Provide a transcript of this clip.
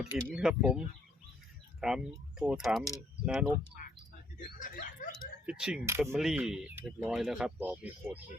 หินครับผม ถามโทรถามนานพ Fishing Family เรียบร้อยแล้วครับ บอกมีโขดหิน